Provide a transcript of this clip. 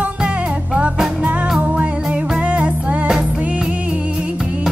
But for now I lay restlessly.